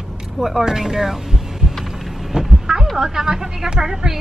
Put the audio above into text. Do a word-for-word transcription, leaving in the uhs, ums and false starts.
We're ordering, girl. Hi, welcome. What can I get started for you?